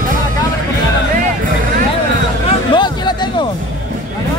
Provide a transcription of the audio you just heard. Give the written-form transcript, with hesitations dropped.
No, aquí la tengo.